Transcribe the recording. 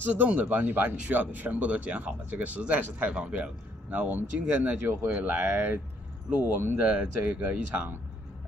自动的帮你把你需要的全部都剪好了，这个实在是太方便了。那我们今天呢就会来录我们的这个一场。